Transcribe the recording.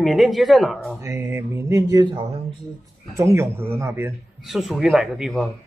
缅甸街在哪儿啊？缅甸街好像是中永和那边。是属于哪个地方？